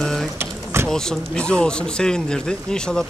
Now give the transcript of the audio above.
Olsun, bizi olsun sevindirdi. İnşallah.